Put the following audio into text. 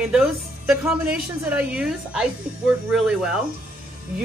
The combinations that I use, I think work really well.